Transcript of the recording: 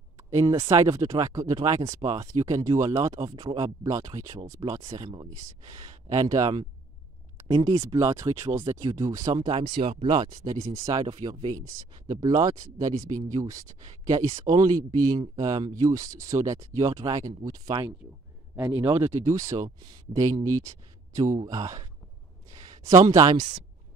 In the side of the Dragon's Path, you can do a lot of blood rituals, blood ceremonies. And in these blood rituals that you do, sometimes your blood that is inside of your veins, the blood that is being used, is only being used so that your dragon would find you. And in order to do so, they need to sometimes.